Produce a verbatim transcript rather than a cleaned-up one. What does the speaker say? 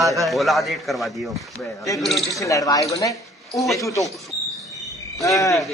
बोला लेट करवा दियो। गुरु जी से लड़वाएगो ने ओ तू तो।